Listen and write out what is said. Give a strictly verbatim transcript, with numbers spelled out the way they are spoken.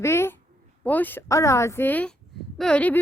Boş arazi böyle bir.